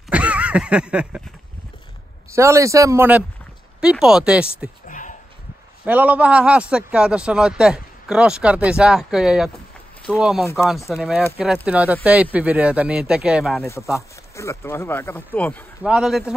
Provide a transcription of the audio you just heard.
Se oli semmonen pipotesti. Meillä on ollut vähän hässäkkää tuossa noitten crosskartin sähköjen ja Tuomon kanssa, niin me ei ole keretty noita teippivideoita niin tekemään, niin Yllättävän hyvää, kato Tuomo. Mä ajattelin, että.